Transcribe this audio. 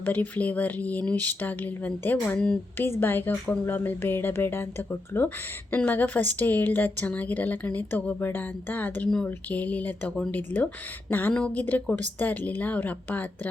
Strawberry flavour ಏನೂ ಇಷ್ಟ ಆಗಲಿಲ್ವಂತೆ. ಒಂದು ಪೀಸ್ ಬಾಯಿಗೆ ಹಾಕ್ಕೊಂಡ್ಳು, ಆಮೇಲೆ ಬೇಡ ಬೇಡ ಅಂತ ಕೊಟ್ಟಳು. ನನ್ನ ಮಗ ಫಸ್ಟೇ ಹೇಳ್ದ, ಅದು ಚೆನ್ನಾಗಿರಲ್ಲ ಕಣೆ, ತೊಗೋಬೇಡ ಅಂತ. ಆದ್ರೂ ಅವಳು ಕೇಳಲಿಲ್ಲ, ತೊಗೊಂಡಿದ್ಲು. ನಾನು ಹೋಗಿದ್ರೆ ಕೊಡಿಸ್ತಾ ಇರಲಿಲ್ಲ, ಅವ್ರ ಅಪ್ಪ ಹತ್ರ.